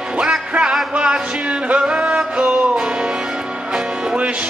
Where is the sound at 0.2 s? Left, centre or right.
Centre.